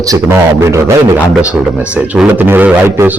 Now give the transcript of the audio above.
வச்சுக்கணும் அப்படின்றத இன்னைக்கு ஆண்டவர் சொல்ற மெசேஜ். உள்ளத்தின் நிறைவு வாய் பேசும்.